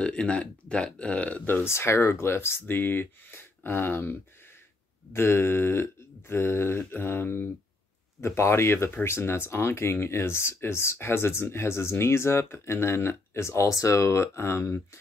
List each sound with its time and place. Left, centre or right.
0.0 s speech: centre; by 14.8 s left